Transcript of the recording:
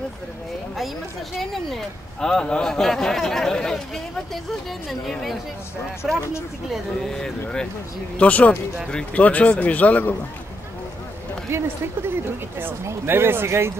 А има за женене. Вие имате за женене, ние вече правнуци гледаме. Е, добре. То човек вижда ли го, бе? Вие не сте ходили до хотел? Не бе, сега идва.